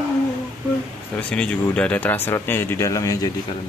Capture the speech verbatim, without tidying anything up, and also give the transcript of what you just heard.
Terus ini juga udah ada truss rodnya ya di dalam ya, jadi kalau